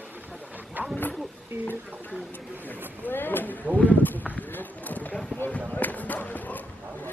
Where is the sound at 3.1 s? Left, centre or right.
Left.